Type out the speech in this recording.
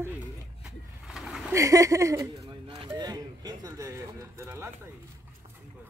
Sí. No hay nada. 15 de la lata y 5.